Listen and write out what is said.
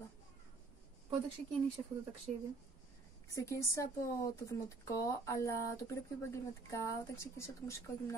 Πότε ξεκίνησε αυτό το ταξίδι; Ξεκίνησα από το δημοτικό, αλλά το πήρα πιο επαγγελματικά όταν ξεκίνησα το μουσικό γυμνάσιο.